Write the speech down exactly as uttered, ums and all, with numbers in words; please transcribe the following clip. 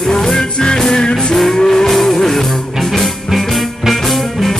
When she ain't so well.